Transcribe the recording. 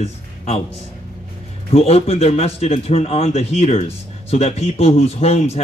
Out. Who open their masjid and turn on the heaters so that people whose homes have